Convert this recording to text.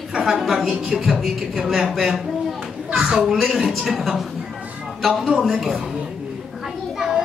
Kha khat bang hih khiukheuh, hih khiukheuh leng pen so lel le cin a tam nawn le kikham.